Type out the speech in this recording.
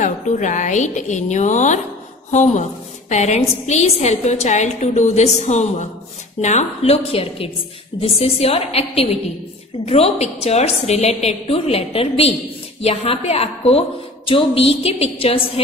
Have to write in your homework. Parents, please help your child to do this homework. Now look here kids, this is your activity. Draw pictures related to letter B. यहाँ पे आपको जो B के pictures है।